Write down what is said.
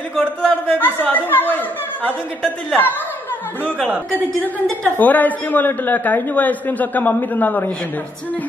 കൊടുത്തതാണ് baby, so അതും പോയി, അതും കിട്ടത്തില്ല. ബ്ലൂ കളർ ഒരു ഐസ്ക്രീം പോലും കിട്ടില്ല. കഴിഞ്ഞു പോയ ഐസ്ക്രീംസ് ഒക്കെ മമ്മി തിന്നാൻ തുടങ്ങിയിട്ടുണ്ട്.